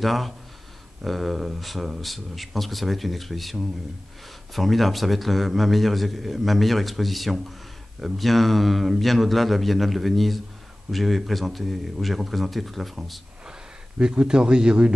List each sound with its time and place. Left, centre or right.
0.0 s a man's voice: centre
4.6 s a man's voice: centre
13.5 s a man's voice: right